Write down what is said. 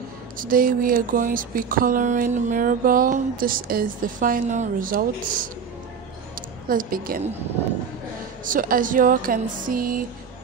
Today we are going to be coloring Mirabel. This is the final results. Let's begin. So as you all can see,